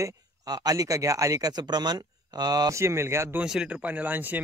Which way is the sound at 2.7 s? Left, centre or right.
Right.